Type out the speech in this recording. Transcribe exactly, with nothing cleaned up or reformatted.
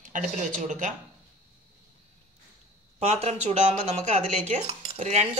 അടുപ്പിൽ വെച്ച് കൊടുക്കാം. പാത്രം ചൂടാകുമ്പോൾ നമുക്ക് അതിലേക്ക് ഒരു രണ്ട്